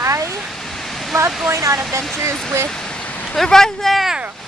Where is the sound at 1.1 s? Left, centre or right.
Right.